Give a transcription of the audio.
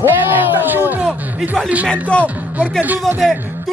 Él es ayuno y yo alimento, porque dudo de tu